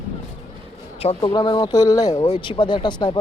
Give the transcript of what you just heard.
চট্টগ্রামের মতো হলে ওই চিপা দিয়ে একটা স্নাইপার।